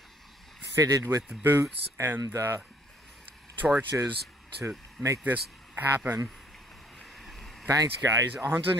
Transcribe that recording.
Fitted with the boots and the torches to make this happen. Thanks, guys. 本当に。